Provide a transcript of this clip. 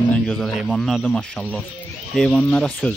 Gözəl heyvanlardır, maşallah olsun. Heyvanlara söz.